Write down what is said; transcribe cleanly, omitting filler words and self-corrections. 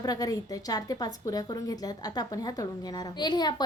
प्रकारे इथं 4 ते 5 पुऱ्या करून घेतल्यात. आता आपण ह्या तळून घेणार आहोत. तेल हे आपण